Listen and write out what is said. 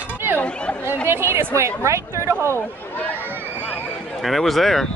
And then he just went right through the hole. And it was there.